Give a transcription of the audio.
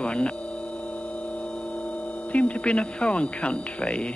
Seemed to be in a foreign country.